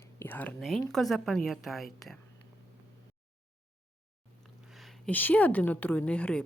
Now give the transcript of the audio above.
І гарненько запам'ятайте. І ще один отруйний гриб.